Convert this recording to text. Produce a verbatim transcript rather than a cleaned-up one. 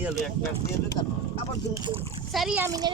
সারি আমি।